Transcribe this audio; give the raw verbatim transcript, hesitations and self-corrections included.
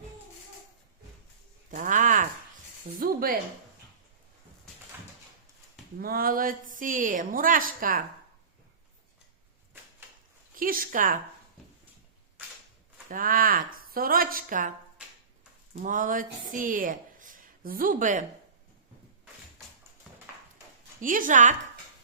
Так, зуби. Молодці. Мурашка. Кішка. Так, сорочка. Молодці. Зуби. Їжак.